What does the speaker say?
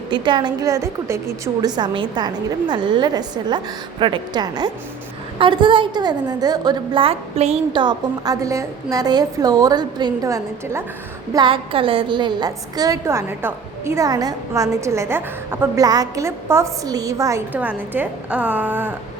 ഇട്ടിട്ടാണെങ്കിലും അത് കുട്ടികൾക്ക് ഈ ചൂട് സമയത്താണെങ്കിലും നല്ല രസമുള്ള പ്രൊഡക്റ്റാണ്. അടുത്തതായിട്ട് വരുന്നത് ഒരു ബ്ലാക്ക് പ്ലെയിൻ ടോപ്പും അതിൽ നിറയെ ഫ്ലോറൽ പ്രിന്റ് വന്നിട്ടുള്ള ബ്ലാക്ക് കളറിലുള്ള സ്കേർട്ടുമാണ് കേട്ടോ. ഇതാണ് വന്നിട്ടുള്ളത്. അപ്പോൾ ബ്ലാക്കിൽ പഫ് സ്ലീവായിട്ട് വന്നിട്ട്.